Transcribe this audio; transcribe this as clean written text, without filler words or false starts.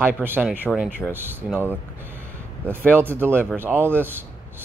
High percentage short interest, you know, the failed to delivers, all this.